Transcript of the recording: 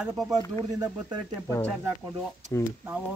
ಅದು ಪಾಪ ದೂರದಿಂದ ಬರ್ತಾರೆ, ಟೆಂಪಲ್ ಚಾರ್ಜ್ ಹಾಕೊಂಡು. ನಾವು.